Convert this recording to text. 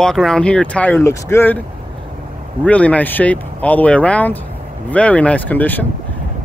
Walk around here, tire looks good. Really nice shape all the way around. Very nice condition.